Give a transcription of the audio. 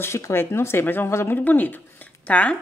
Chiclete, não sei, mas é um rosa muito bonito, tá?